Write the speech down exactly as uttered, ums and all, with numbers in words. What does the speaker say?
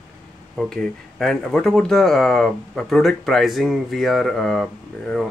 Okay. And what about the uh, uh, product pricing we are uh, you know.